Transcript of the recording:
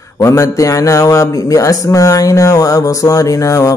ومتعنا بأسماعنا وأبصارنا.